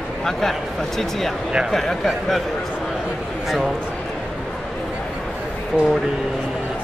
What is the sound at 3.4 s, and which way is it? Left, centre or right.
Speech, centre.